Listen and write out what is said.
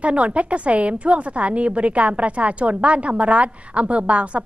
ถนนเพชรเกษมช่วงสถานีบริการประชาชนบ้านธรรมรัตน์อำเภอบางสะ